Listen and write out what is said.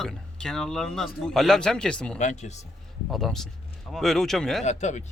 Kenarlarından bu Halil abi sen mi kestin bunu? Ben kestim. Adamsın. Ama Böyle uçamıyor he? Ya tabii ki.